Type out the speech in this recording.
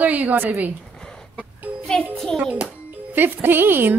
Are you going to be? 15. 15?